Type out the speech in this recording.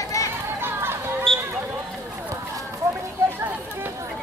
Communication is key.